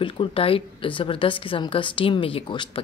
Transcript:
बिल्कुल टाइट ज़बरदस्त किस्म का स्टीम में ये गोश्त।